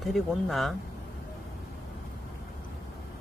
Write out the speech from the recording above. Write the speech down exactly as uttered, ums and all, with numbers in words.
데리고 온나?